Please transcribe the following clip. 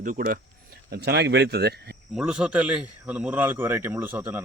ಇದು ಕೂಡ ಚೆನ್ನಾಗಿ ಬೆಳೀತದೆ. ಮುಳ್ಳು ಸೌತೆಯಲ್ಲಿ ಒಂದು 3-4 ವೆರೈಟಿ ಮುಳ್ಳು ಸೌತೆ.